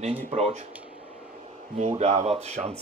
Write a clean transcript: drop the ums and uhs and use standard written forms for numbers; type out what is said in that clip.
Není proč mu dávat šanci.